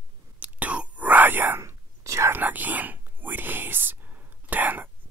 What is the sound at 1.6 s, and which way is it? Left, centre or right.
Whispering, right.